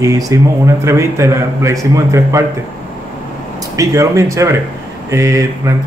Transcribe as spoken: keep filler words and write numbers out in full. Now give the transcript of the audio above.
Hicimos una entrevista y la, la hicimos en tres partes. Y quedaron bien chéveres. Eh, la